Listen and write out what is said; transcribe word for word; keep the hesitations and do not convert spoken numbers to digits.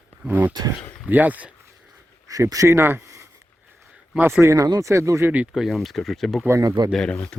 От. В'яз, шипшина, маслина. Ну, це дуже рідко, я вам скажу. Це буквально два дерева тут.